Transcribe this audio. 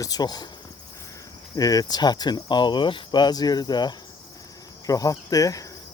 Çox çətin, ağır, bəzi yeri də rahatdır.